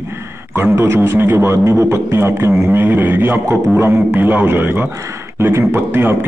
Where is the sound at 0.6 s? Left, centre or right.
Right.